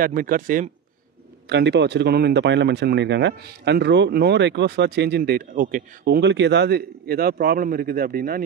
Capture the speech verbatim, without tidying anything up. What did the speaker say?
Admit card same கண்டிப்பாக வச்சுருக்கணும்னு இந்த பாயிண்டில் மென்ஷன் பண்ணியிருக்காங்க. And row no request for change in date. Okay, உங்களுக்கு ஏதாவது ஏதாவது ப்ராப்ளம் இருக்குது அப்படின்னா.